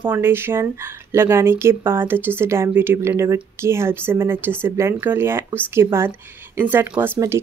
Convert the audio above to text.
Foundation लगाने के बाद अच्छे से dam beauty blender की हेल्प से मैंने अच्छे से ब्लेंड कर लिया है। उसके बाद इनसाइट कॉस्मेटिक।